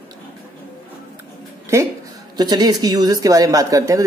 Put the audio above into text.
ठीक, तो चलिए इसकी यूजेस के बारे में बात करते हैं। तो।